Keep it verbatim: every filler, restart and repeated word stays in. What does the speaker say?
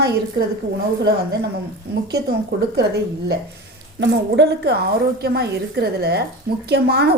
இருக்கிறதுக்கு உணவுகளை வந்து நம்ம முக்கியத்துவம் கொடுக்கறதே இல்லை. நம்ம உடலுக்கு ஆரோக்கியமாக இருக்கிறதுல முக்கியமான.